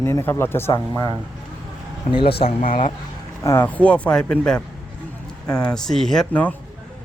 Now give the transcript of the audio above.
นี้นะครับเราจะสั่งมา อันนี้เราสั่งมาแล้ว คั่วไฟเป็นแบบ4H เนาะ